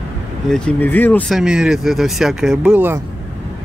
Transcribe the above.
Этими вирусами, говорит, это всякое было.